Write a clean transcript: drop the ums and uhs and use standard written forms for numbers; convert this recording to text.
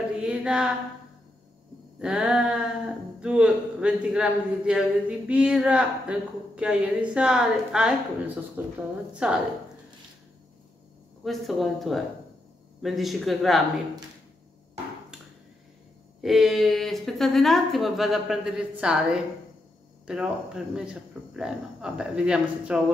Farina, 20 grammi di lievito di birra, un cucchiaio di sale. Ah, ecco, mi sono scordato il sale. Questo quanto è? 25 grammi. E aspettate un attimo e vado a prendere il sale. Però per me c'è un problema. Vabbè, vediamo se trovo.